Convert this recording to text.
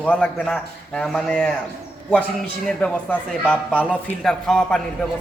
ধোয়া লাগবে না, মানে ওয়াশিং মেশিনের ব্যবস্থা আছে বা ভালো ফিল্টার খাওয়া পানির ব্যবস্থা।